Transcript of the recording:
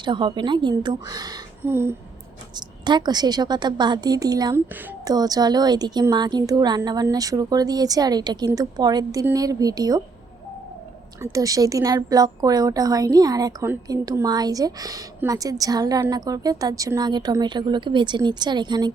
হবে না, কিন্তু থাকো, সেসব কথা বাদই দিলাম। তো চলো, এদিকে মা কিন্তু রান্নাবান্না শুরু করে দিয়েছে, আর এটা কিন্তু পরের দিনের ভিডিও। তো সেই দিন আর ব্লগ করে ওটা হয়নি। আর এখন কিন্তু মা এই যে মাছের ঝাল রান্না করবে, তার জন্য আগে টমেটোগুলোকে ভেজে নিচ্ছে। আর এখানে।